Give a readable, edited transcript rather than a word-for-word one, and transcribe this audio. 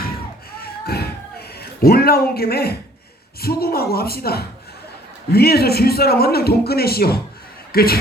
올라온 김에 수금하고 합시다. 위에서 줄 사람 얼른 돈 꺼내시오.